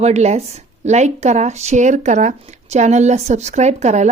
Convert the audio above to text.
आवडल्यास लाईक करा, शेअर करा, चॅनलला सबस्क्राईब करायला.